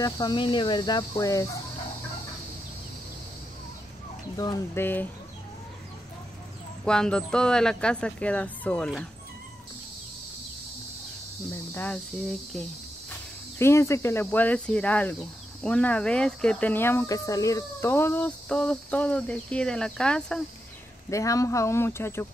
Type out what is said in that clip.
La familia, ¿verdad? Pues donde cuando toda la casa queda sola, ¿verdad? Así de que fíjense que les voy a decir algo. Una vez que teníamos que salir todos, todos, todos de aquí de la casa, dejamos a un muchacho.